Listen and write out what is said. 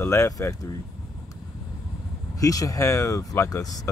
The Laugh Factory. He should have like a